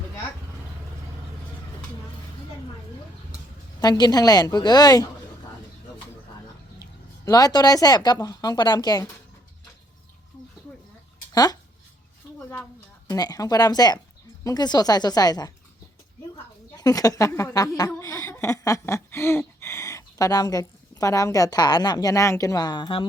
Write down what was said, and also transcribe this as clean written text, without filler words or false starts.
ทั้งกินทั้งแหลนปึกเอ้ย ร้อยตัวได้แซ่บกับห้องประดามแกง ฮะ แน่ห้องประดามแซ่บมันคือสดใสสดใสซะ ปลาดำกับถาน้ำยานางจนว่าห้ำ